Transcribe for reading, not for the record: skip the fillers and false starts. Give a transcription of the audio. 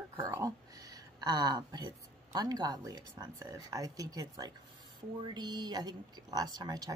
Curl, but it's ungodly expensive. I think it's like 40. I think last time I checked,